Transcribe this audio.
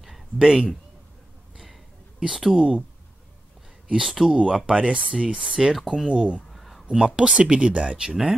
Bem, isto aparece ser como uma possibilidade, né?